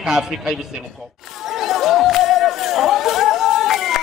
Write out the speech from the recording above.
Ka Afrika y'ubuseruko.